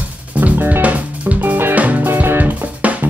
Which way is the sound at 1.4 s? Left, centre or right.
Right.